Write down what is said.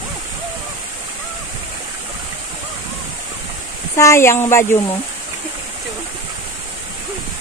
Sayang bajumu.